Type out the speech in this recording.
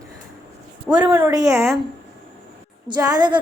ஒருவனுடைய ஜாதக.